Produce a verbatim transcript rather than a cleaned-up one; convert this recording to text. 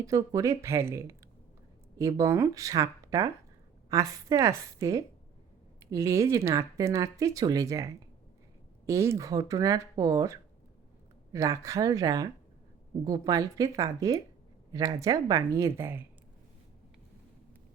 করে ফেলে এবং সাপটা আস্তে আস্তে লেজ নাড়তে নাড়তে চলে যায়। এই ঘটনার পর রাখালরা গোপালকে তাদের রাজা বানিয়ে দেয়।